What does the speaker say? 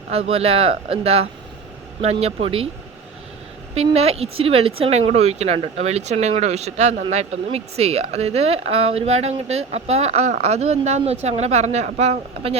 അതുപോലെ എന്താ മഞ്ഞപ്പൊടി, പിന്നെ ഇച്ചിരി വെളിച്ചെണ്ണയും കൂടെ ഒഴിക്കണുണ്ട് കേട്ടോ. വെളിച്ചെണ്ണയും കൂടെ ഒഴിച്ചിട്ട് അത് നന്നായിട്ടൊന്ന് മിക്സ് ചെയ്യുക. അതായത് ഒരുപാട് അങ്ങോട്ട് അപ്പോൾ അതും എന്താണെന്ന് വെച്ചാൽ അങ്ങനെ പറഞ്ഞ അപ്പം.